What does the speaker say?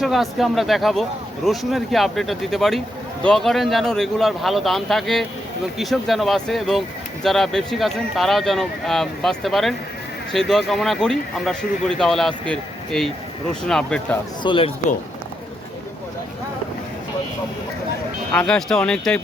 আজকে আমরা দেখাবো রসুনের কি আপডেটটা দিতে পারি। দোয়া করেন যেন রেগুলার ভালো দাম থাকে এবং কৃষক যেন বাঁচে এবং যারা ব্যবসায়িক আছেন তারাও যেন বাঁচতে পারেন, সেই দোয়া কামনা করি। আমরা শুরু করি তাহলে আজকের এই রসুন আপডেটটা। So let's go. আকাশটা অনেকটাই।